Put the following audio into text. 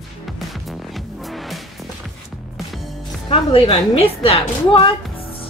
Can't believe I missed that. What?